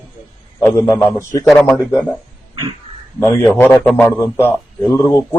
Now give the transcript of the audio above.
ಅದನ್ನ ನಾನು ಸ್ವೀಕಾರ ಮಾಡಿದ್ದೇನೆ. ನನಗೆ ಹೋರಾಟ ಮಾಡಿದಂತ ಎಲ್ರಿಗೂ ಕೂಡ.